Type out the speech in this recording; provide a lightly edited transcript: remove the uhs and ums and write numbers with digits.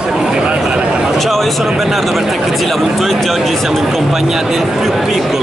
Ciao, io sono Bernardo per Techzilla.it e oggi siamo in compagnia del più piccolo